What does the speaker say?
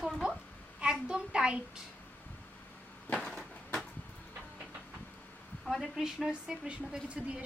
করব একদম টাইট। আমাদের কৃষ্ণ এসছে, কৃষ্ণকে কিছু দিয়ে।